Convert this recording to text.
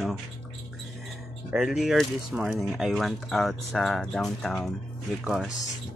Earlier this morning, I went out sa downtown because